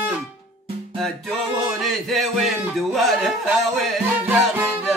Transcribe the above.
الدوني ثويم دوالها وين.